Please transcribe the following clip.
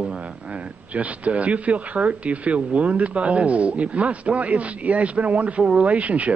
Just Do you feel hurt? Do you feel wounded by this? You must. Well, it's been a wonderful relationship.